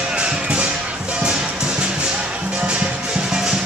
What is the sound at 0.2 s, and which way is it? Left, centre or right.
Music, right.